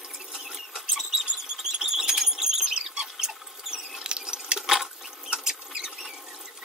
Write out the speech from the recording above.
(no speech)